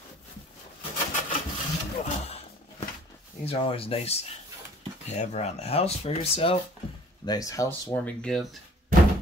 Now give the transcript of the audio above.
These are always nice to have around the house for yourself. Nice housewarming gift.